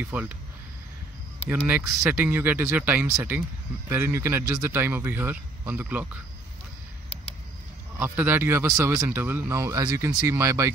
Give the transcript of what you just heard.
Default. Your next setting you get is your time setting, wherein you can adjust the time over here on the clock. After that, you have a service interval. Now as you can see, my bike